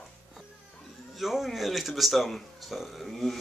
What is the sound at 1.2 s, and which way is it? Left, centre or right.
Speech, centre.